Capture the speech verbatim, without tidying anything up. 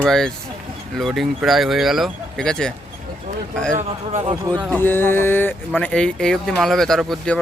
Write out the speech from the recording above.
Guys, loading প্রায় হয়ে গেল, ঠিক আছে। আর উপর দিয়ে মানে এই এই অবধি মাল হবে, তার উপর দিয়ে আবার।